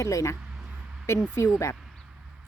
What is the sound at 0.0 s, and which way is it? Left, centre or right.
Speech, left.